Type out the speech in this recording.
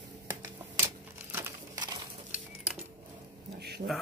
Našli.